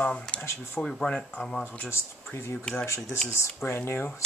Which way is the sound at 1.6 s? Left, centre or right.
Left.